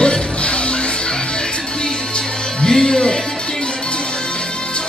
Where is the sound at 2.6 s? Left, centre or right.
Left.